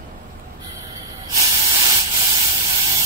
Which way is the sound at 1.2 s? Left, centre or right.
Centre.